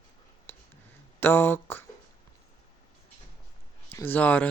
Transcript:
Так. Зараз.